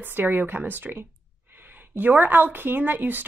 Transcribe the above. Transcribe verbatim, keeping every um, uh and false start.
Stereochemistry. Your alkene that you start